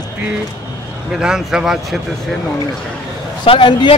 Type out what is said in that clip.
विधानसभा क्षेत्र से nomination. Sir, NDA.